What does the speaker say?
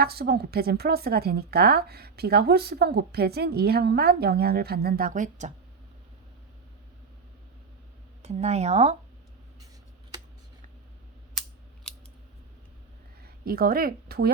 짝수번 곱해진 플러스가 되니까 B가 홀수번 곱해진 이 항만 영향을 받는다고 했죠. 됐나요? 이거를